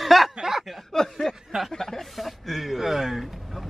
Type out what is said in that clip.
Hey.